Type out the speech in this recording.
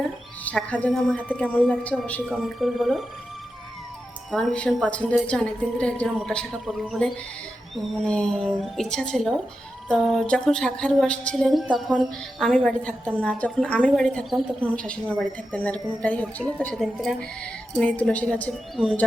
শাখা যেন আমার হাতে কেমন লাগছে অবশ্যই কমেন্ট করে বলো। আমার ভীষণ পছন্দ হয়েছে। অনেকদিন ধরে একজন মোটা শাখা পরবো বলে মানে ইচ্ছা ছিল। তো যখন শাখারু আসছিলেন তখন আমি বাড়ি থাকতাম না, যখন আমি বাড়ি থাকতাম তখন আমার শাশুড়িমা বাড়ি থাকতেন না, এরকমটাই হচ্ছিলো। তো সেদিনকে উনি তুলসী গাছে।